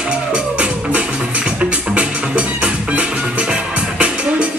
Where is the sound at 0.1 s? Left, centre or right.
Right.